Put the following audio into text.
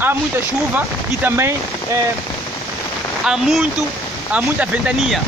Há muita chuva e também há muita ventania.